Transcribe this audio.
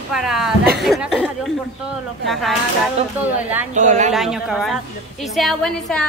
Para darle gracias a Dios por todo lo que ha dado todo el año. Todo el año, cabal. Y sea bueno y sea